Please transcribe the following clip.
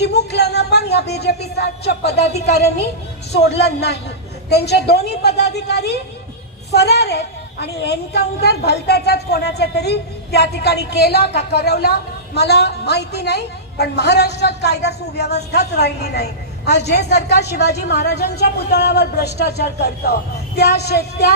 चिमुकल्यांना पण या बीजेपीच्या पदाधिकाऱ्यांनी सोडलं नाही. त्यांचे दोन्ही पदाधिकारी फरार आहेत आणि एन्काउंटर भलत्याचाच कोणाच्या तरी त्या ठिकाणी केला का करवला मला माहिती नाही, पण महाराष्ट्रात कायदा सुव्यवस्थाच राहिली नाही. आज जे सरकार शिवाजी महाराजांच्या पुतळ्यावर भ्रष्टाचार करतं त्या.